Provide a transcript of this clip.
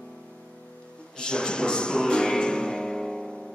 Rzeczpospolitej.